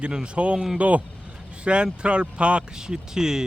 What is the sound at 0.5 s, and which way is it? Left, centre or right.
Speech, centre.